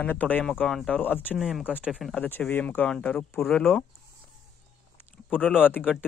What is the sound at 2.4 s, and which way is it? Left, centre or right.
Speech, centre.